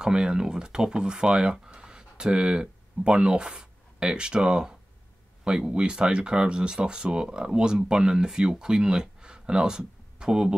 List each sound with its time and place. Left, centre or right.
0.0 s speech: centre